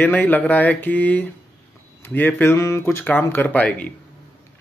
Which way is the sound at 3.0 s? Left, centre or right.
Left.